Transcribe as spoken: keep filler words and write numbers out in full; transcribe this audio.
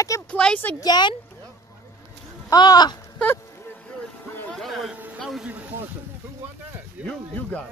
Second place again? Ah. That was, that was even closer. Who won that? You, you got it.